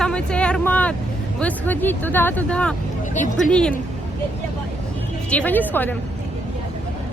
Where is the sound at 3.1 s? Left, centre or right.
Left.